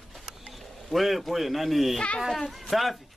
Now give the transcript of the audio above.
We koye nani? Safi.